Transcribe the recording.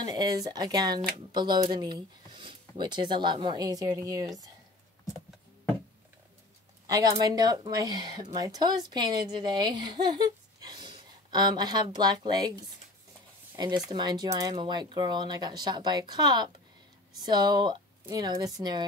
Is, again, below the knee, which is a lot more easier to use. I got my toes painted today. I have black legs, and just to mind you, I am a white girl, and I got shot by a cop, so, you know, the scenario.